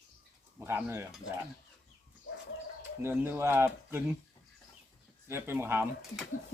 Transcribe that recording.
มะขามเลยเหรอแต่ เนื้อนึกว่ากึน เรียกเป็นมะขาม